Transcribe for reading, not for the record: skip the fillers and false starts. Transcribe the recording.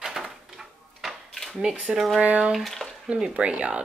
Mix it around. Let me bring y'all